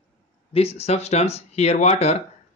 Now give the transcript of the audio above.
This substance here, water.